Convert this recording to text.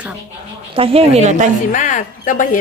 ตาเฮงนี่แหละตา สิมาแต่บ่เห็น